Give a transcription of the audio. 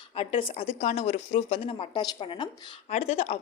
Address, அதுக்கான ஒரு proof வந்து நம்ம அட்டாச் பண்ணணும். அடுத்தது.